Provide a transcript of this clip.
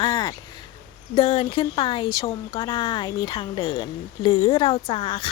ารถ เดินขึ้นไปชมก็ได้มีทางเดิน หรือเราจะ